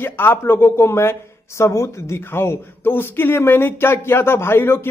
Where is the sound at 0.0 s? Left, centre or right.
Left.